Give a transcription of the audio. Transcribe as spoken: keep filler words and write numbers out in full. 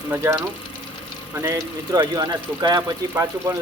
મજાનું. અને મિત્રો, હજુ આના સુકાયા પછી પાછું પણ.